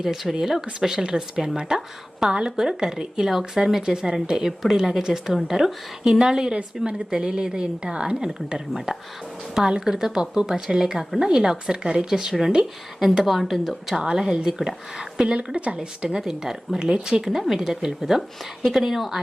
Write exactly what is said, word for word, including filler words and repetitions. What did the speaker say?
ఈరోజు వీడియోలో ఒక స్పెషల్ రెసిపీ అనమాట, పాలకూర కర్రీ. ఇలా ఒకసారి మీరు చేశారంటే ఎప్పుడు ఇలాగే చేస్తూ ఉంటారు. ఇన్నాళ్ళు ఈ రెసిపీ మనకు తెలియలేదా ఏంటా అని అనుకుంటారనమాట. పాలకూరతో పప్పు పచ్చళ్ళే కాకుండా ఇలా ఒకసారి కర్రీ చేసి చూడండి, ఎంత బాగుంటుందో. చాలా హెల్తీ కూడా, పిల్లలు కూడా చాలా ఇష్టంగా తింటారు. మరి లేట్ చేయకుండా వీడియోలోకి వెళ్ళిపోదాం. ఇక్కడ నేను.